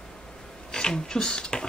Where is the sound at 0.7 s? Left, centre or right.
Left.